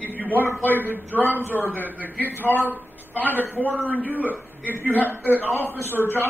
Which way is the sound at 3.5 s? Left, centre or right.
Right.